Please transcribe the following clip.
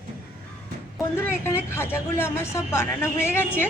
বন্ধুরা, এখানে খাজাগুলো আমার সব বানানো হয়ে গেছে।